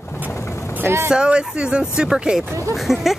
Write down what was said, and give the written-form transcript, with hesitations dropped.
And so is Susan's super cape.